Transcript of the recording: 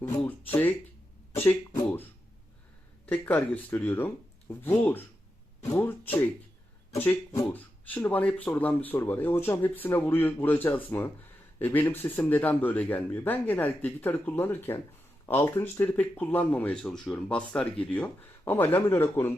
Vur, çek, çek, vur. Tekrar gösteriyorum. Vur, vur, çek, çek, vur. Şimdi bana hep sorulan bir soru var. Hocam hepsine vuracağız mı? Benim sesim neden böyle gelmiyor? Ben genellikle gitarı kullanırken 6. teli pek kullanmamaya çalışıyorum. Baslar geliyor. Ama la minör akorunda